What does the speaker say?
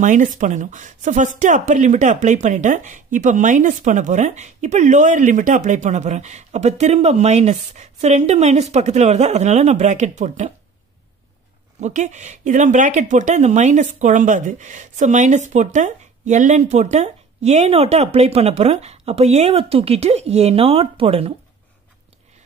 Minus பண்ணணும். So first Appar லிமிட்டை apply பண்ணிட்டேன். இப்போ மைனஸ் பண்ண போகிறேன். இப்போ லோயர் லிமிட்டை அப்ளை பண்ண போகிறேன். அப்போ திரும்ப மைனஸ். ஸோ ரெண்டு மைனஸ் பக்கத்தில் வருதா, அதனால நான் ப்ராக்கெட் போட்டேன். ஓகே, இதெல்லாம் ப்ராக்கெட் போட்டால் இந்த மைனஸ் குழம்பாது. ஸோ மைனஸ் போட்டேன், எல்என் போட்டேன், ஏ நாட்டை அப்ளை பண்ண போகிறேன். அப்போ ஏவை தூக்கிட்டு ஏ நாட் போடணும்.